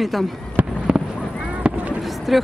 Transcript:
Там с трех.